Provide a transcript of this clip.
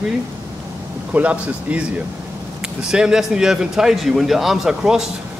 It collapses easier. The same lesson you have in Taiji, when your arms are crossed,